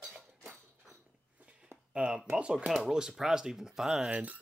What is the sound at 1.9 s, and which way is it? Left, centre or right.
Speech, centre.